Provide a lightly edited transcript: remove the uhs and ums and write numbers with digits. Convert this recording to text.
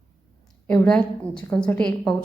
एवढ्या चिकनसाठी एक पाऊच.